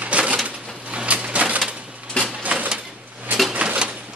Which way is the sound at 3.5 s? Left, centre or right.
Right.